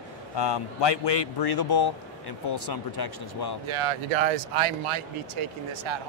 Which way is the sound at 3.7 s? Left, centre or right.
Right.